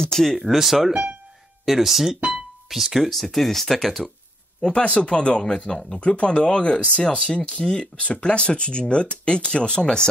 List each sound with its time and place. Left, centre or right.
0.0 s speech: centre
0.4 s speech: centre
4.6 s speech: left